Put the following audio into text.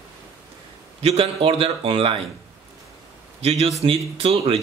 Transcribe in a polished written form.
You can order online. You just need to